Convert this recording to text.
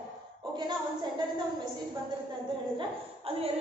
ಓಕೆನಾ? ಒಂದು ಸೆಂಡರಿಂದ ಒಂದು ಮೆಸೇಜ್ ಬಂದಿರುತ್ತೆ ಅಂತ ಹೇಳಿದ್ರೆ ಅದು.